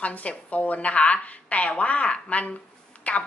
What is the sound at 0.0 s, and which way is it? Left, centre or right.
A woman's voice, left.